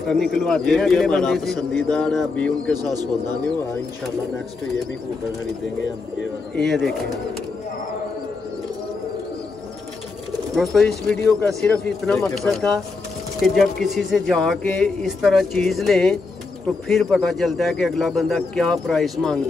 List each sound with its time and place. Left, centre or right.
0.0 s speech: centre
2.7 s a man's voice: centre
6.5 s speech: centre
10.5 s speech: centre